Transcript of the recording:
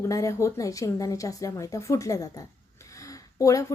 फुगणाऱ्या होत नाही, शेंगदाण्याच्या असल्यामुळे त्या फुटल्या जातात. पोळ्या.